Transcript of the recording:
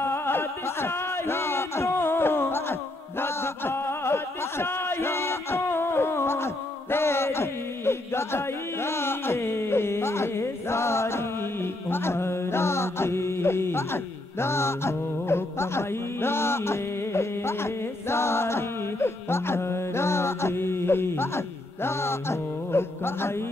बादशाही तो ود बादशाही तो तेरी गदाई सारी उम्र दी हो कमाई, सारी उम्र दी हो कमाई।